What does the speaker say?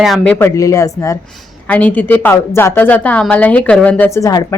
आंबे पडलेले असणार. आणि तिथे जाता जाता आम्हाला हे करवंदाचं झाड पण.